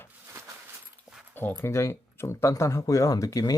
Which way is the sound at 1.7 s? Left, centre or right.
Left.